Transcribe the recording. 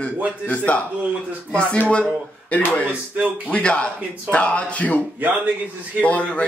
What this nigga doing with this clapping, you see what? Bro? Anyway, still we got Don Q. Y'all niggas is here. On it right.